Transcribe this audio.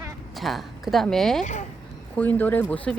자, 그 다음에 고인돌의 모습.